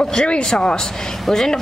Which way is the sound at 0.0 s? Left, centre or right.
Centre.